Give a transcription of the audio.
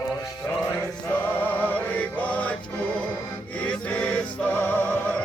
Прощай, старий батьку, і ти, стара.